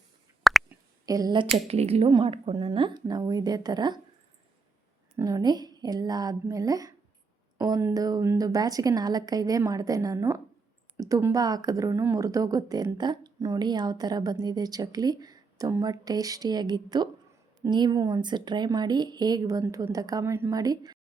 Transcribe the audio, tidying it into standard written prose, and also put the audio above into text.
ಎಲ್ಲ ಚಕ್ಲಿಗಳು ಮಾಡ್ಕೊಳ್ಳೋಣ ನಾವು ಇದೇ ಥರ. ನೋಡಿ, ಎಲ್ಲ ಆದಮೇಲೆ ಒಂದು ಒಂದು ಬ್ಯಾಚ್ಗೆ ನಾಲ್ಕೈದೇ ಮಾಡಿದೆ ನಾನು. ತುಂಬ ಹಾಕಿದ್ರೂ ಮುರಿದೋಗುತ್ತೆ ಅಂತ. ನೋಡಿ ಯಾವ ಥರ ಬಂದಿದೆ ಚಕ್ಲಿ, ತುಂಬ ಟೇಸ್ಟಿಯಾಗಿತ್ತು. ನೀವು ಒಂದ್ಸಲ ಟ್ರೈ ಮಾಡಿ ಹೇಗೆ ಬಂತು ಅಂತ ಕಾಮೆಂಟ್ ಮಾಡಿ.